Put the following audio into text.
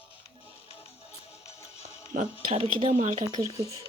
Bak tabii ki de marka 43.